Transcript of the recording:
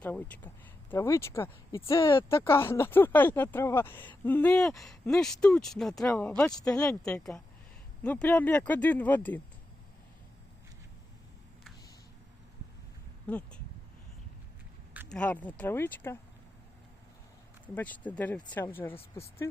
Травичка. Травичка, і це така натуральна трава, не штучна трава. Бачите, гляньте яка. Ну прям як один в один. От. Гарна травичка. Бачите, деревця вже розпустили.